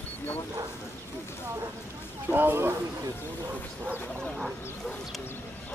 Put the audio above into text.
Yavaş. Allah.